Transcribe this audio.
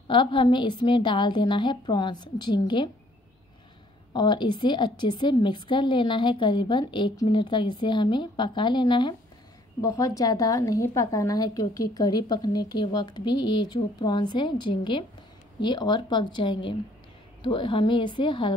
अब हमें इसमें डाल देना है प्रॉन्स, झींगे, और इसे अच्छे से मिक्स कर लेना है। करीबन 1 मिनट तक इसे हमें पका लेना है। बहुत ज़्यादा नहीं पकाना है क्योंकि कढ़ी पकने के वक्त भी ये जो प्रॉन्स है, झींगे, ये और पक जाएंगे। तो हमें इसे हल्का।